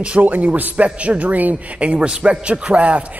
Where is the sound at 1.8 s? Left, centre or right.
Right.